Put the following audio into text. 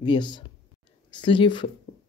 вес. Слив.